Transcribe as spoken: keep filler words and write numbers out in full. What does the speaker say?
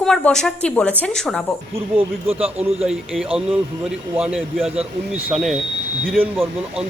কুমার বসাক কি বলেছেন শোনাবো। পূর্ব অভিজ্ঞতা অনুযায়ী এই অঞ্চল ফুলবাড়ি ওয়ানে দুই হাজার উনিশ সালে বীরেন বর্মন।